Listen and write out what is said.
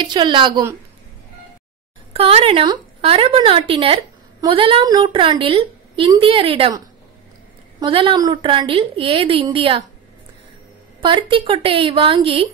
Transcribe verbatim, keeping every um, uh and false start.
சொல்லாகும். காரணம், அரபு நாட்டினர் முதலாம் நூற்றாண்டில் இந்தியரிடம், முதலாம் நூற்றாண்டில் ஏது இந்தியா, பருத்தி கொட்டையை வாங்கி.